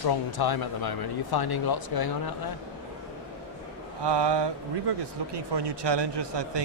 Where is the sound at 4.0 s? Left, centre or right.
Right.